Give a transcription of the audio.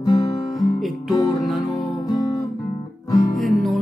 E tornano e non